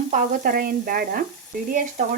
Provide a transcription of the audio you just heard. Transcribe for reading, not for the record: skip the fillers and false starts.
ಆಗೋ ಥರ ಏನು ಬೇಡ, ಇಡಿಯಷ್ಟು ತೊಗೊಂಡು.